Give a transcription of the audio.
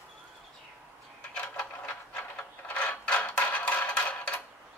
(no speech)